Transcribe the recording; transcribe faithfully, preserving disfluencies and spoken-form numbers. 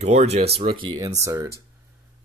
Gorgeous rookie insert.